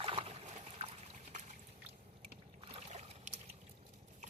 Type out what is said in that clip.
(no speech)